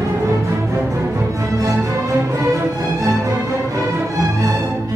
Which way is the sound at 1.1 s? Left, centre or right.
Right.